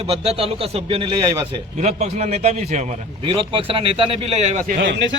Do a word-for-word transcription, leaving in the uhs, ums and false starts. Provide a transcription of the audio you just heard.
બધા તાલુકા સભ્યોને લઈ આવ્યા છે. વિરોધ પક્ષના નેતા બી છે અમારા. વિરોધ પક્ષના નેતાને બી લઈ આવ્યા છે. એટલે એમને છે.